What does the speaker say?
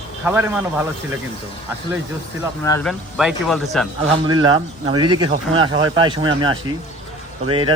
খাবারের মানও ভালো ছিল কিন্তু আসলে জোস ছিল। আপনারা আসবেন। ভাই কি বলতে চান? আলহামদুলিল্লাহ, আমি রিজিকে সবসময় আসা হয়, প্রায় সময় আমি আসি। তবে এটা।